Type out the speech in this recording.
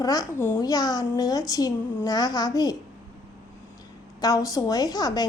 พระหูยานเนื้อชินนะคะพี่ เก่าสวยค่ะแบ่ง